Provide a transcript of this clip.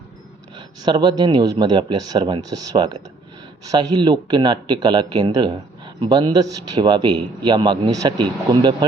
सर्वज्ञ न्यूजमध्ये आपल्या सर्वांचं स्वागत. साई लोकनाट्य कला केंद्र बंदच ठेवावे या मागणीसाठी कुंभफळ.